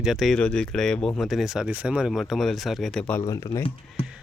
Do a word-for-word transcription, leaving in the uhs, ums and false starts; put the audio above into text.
జత ఈరోజు ఇక్కడ ఏ బహుమతిని సాధిస్తాయి? మరి మొట్టమొదటిసారిగా అయితే పాల్గొంటున్నాయి.